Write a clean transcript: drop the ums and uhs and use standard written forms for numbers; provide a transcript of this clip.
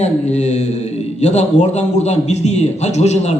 Ya da oradan buradan bildiği hacı hocalar.